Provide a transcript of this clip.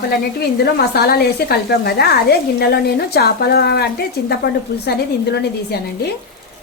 అనేటివి ఇందులో మసాలాలు వేసి కలిపాం కదా, అదే గిన్నెలో నేను చేపలు అంటే చింతపండు పులుసు అనేది ఇందులోనే తీసానండి.